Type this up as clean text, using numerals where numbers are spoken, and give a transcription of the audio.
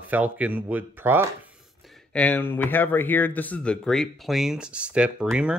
Falconwood prop. And we have right here, this is the Great Plains Step Reamer.